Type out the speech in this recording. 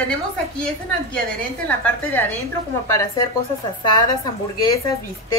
Tenemos aquí, es un antiadherente en la parte de adentro como para hacer cosas asadas, hamburguesas, bistec.